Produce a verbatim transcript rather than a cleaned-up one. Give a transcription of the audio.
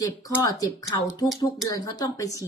จ็บข้อเจ็บเข่าทุกๆเดือนเขาต้องไปฉีด